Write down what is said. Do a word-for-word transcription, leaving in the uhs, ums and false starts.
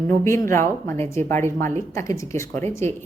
নবীন রাও, মানে যে বাড়ির মালিক, তাকে জিজ্ঞেস করে যে।